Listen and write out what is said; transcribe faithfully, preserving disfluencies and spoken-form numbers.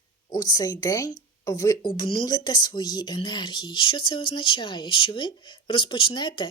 У цей день ви обнулите свої енергії. Що це означає? Що ви розпочнете